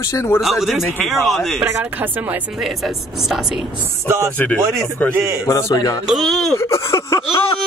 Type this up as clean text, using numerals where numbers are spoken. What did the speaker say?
What does that do? There's hair on this. But I got a custom license plate. It says Stassi. Stassi, what is this? What else we got?